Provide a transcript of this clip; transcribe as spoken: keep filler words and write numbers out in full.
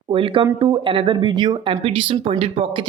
Welcome to another video. M P tuition পয়েন্টের পক্ষ।